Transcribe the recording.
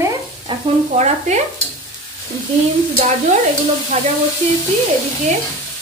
এখন কড়াতে বিনস, গাজর এগুলো ভাজা বসিয়েছি। এদিকে